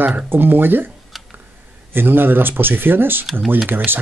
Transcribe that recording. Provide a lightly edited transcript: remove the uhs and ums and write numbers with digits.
Un muelle en una de las posiciones, el muelle que veis.